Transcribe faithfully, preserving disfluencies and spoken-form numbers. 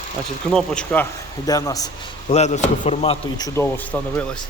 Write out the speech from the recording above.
Значить, кнопочка йде у нас ледовського формату і чудово встановилась.